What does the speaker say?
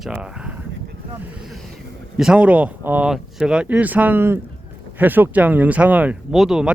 자, 이상으로 제가 일산 해수욕장 영상을 모두.